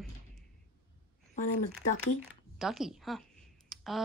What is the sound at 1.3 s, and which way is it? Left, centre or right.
Speech, left.